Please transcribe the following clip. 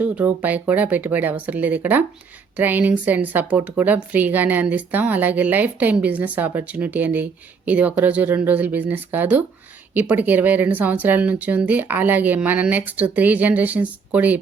రూపాయి కూడా పెట్టుబడి అవసరం లేదు ఇక్కడ. Trainings and support కూడా ఫ్రీగానే అందిస్తాం. అలాగే life time business opportunity అండి. ఇది ఒక రోజు 2 రోజుల బిజినెస్ కాదు. ఇప్పటికి 22 సంవత్సరాల నుంచి ఉంది. అలాగే మన నెక్స్ట్ 3 జనరేషన్స్ కూడా ఈ